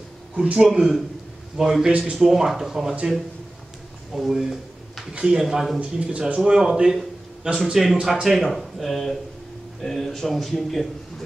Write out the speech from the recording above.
Kulturmøde, hvor europæiske stormagter kommer til og bekriger en række muslimske territorier, og det resulterer i nogle traktater, som muslimske.